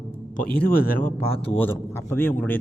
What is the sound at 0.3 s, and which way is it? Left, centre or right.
Speech, left.